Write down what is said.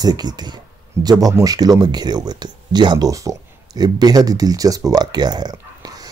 से की थी जब वह मुश्किलों में घिरे हुए थे। जी हाँ दोस्तों, ये बेहद ही दिलचस्प वाकया है।